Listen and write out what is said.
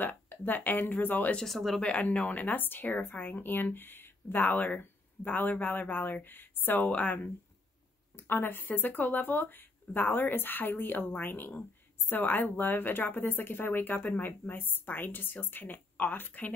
The end result is just a little bit unknown, and that's terrifying. And valor, valor, valor, valor. So on a physical level, valor is highly aligning. So I love a drop of this. Like if I wake up and my spine just feels kind of off, kind